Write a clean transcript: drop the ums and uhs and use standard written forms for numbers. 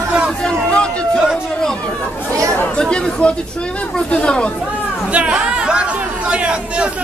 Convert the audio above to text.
Президент проти цього народу. Тоді виходить, що і ви проти народу.